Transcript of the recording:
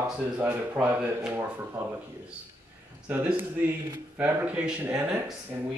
Boxes, either private or for public use. So this is the fabrication annex, and we